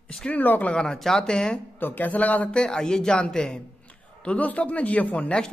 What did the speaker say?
Screen lock लगाना चाहते हैं तो कैसे लगा सकते हैं, आइए जानते हैं। तो दोस्तों अपने जियो फोन नेक्स्ट।